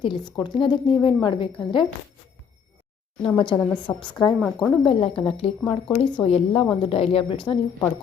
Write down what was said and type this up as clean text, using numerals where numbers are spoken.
ತಿಳಿಸ್ಕೊಡ್ತೀನಿ. ಅದಕ್ಕೆ ನೀವೇನು ಮಾಡಬೇಕಂದ್ರೆ, ನಮ್ಮ ಚಾನಲ್ನ ಸಬ್ಸ್ಕ್ರೈಬ್ ಮಾಡಿಕೊಂಡು ಬೆಲ್ ಐಕನ್ನ ಕ್ಲಿಕ್ ಮಾಡ್ಕೊಳ್ಳಿ. ಸೊ ಎಲ್ಲ ಒಂದು ಡೈಲಿ ಅಪ್ಡೇಟ್ಸ್ನ ನೀವು ಪಡ್ಕೊ.